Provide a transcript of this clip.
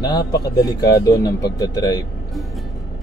Napakadelikado ng pagdadrive.